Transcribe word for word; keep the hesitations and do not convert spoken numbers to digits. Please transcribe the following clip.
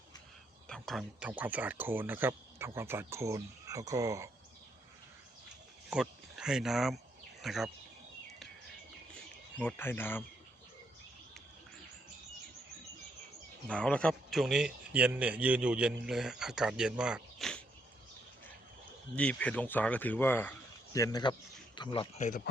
ทำการทำความสะอาดโคนนะครับทำความสะอาดโคนแล้วก็ งดให้น้ำนะครับ งดให้น้ำ หนาวแล้วครับช่วงนี้เย็นเนี่ยยืนอยู่เย็นเลยอากาศเย็นมาก ยี่สิบเอ็ดองศาก็ถือว่าเย็นนะครับสำหรับในสภาพ